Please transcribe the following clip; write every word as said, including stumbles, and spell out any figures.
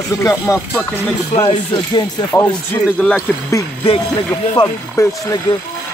Look at my fucking nigga Fly is a gangster for O G nigga like a big dick nigga, fuck bitch nigga.